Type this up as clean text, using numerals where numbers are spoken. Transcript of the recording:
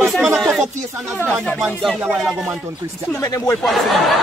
Man a tough up face and as man see a while ago man turn Christian. You make them boy promise.